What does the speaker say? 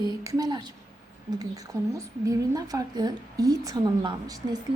Kümeler. Bugünkü konumuz birbirinden farklı, iyi tanımlanmış nesne.